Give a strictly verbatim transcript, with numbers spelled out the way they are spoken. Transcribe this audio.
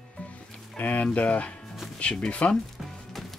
And uh, it should be fun.